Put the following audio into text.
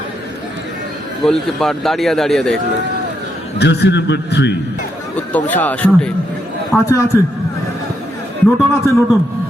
Goalkeeper দাঁড়িয়ে দাঁড়িয়ে দেখলো। Jersey number 3. Uttam Saha shooting. আছে আছে, নোটন আছে, নোটন।